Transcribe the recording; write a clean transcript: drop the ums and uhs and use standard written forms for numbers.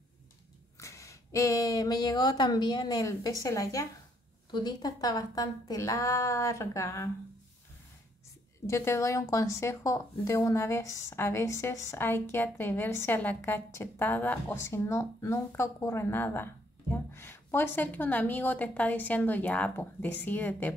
Me llegó también el Bésela ya. Tu lista está bastante larga. Yo te doy un consejo de una vez. A veces hay que atreverse a la cachetada o si no, nunca ocurre nada, ¿ya? Puede ser que un amigo te está diciendo ya, pues, decídete.